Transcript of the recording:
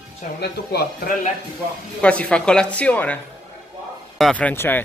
C'è un letto qua, tre letti qua. Qua si fa colazione. Allora Francesco.